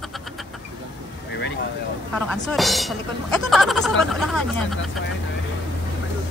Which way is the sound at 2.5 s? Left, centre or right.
Centre.